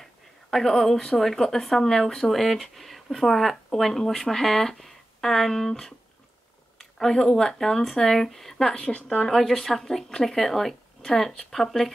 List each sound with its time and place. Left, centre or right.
0.0 s a woman's voice: centre
8.7 s speech: left
9.2 s a woman's voice: centre